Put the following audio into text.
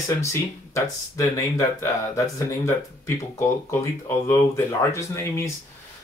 That's the name that people call it. Although the largest name is